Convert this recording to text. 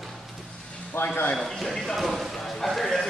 Flank angle.